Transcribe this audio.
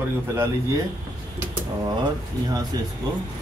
यूँ फैला लीजिए और यहाँ से इसको।